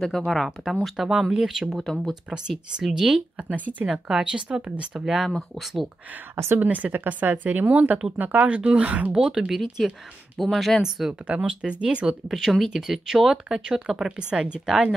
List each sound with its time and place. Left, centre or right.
0.1 s speech: centre
0.8 s speech: centre
3.3 s speech: right
3.9 s speech: centre
5.0 s speech: centre
6.3 s speech: right
6.6 s speech: right
9.1 s speech: centre
10.8 s speech: centre
11.2 s speech: right
12.3 s speech: centre
14.7 s speech: centre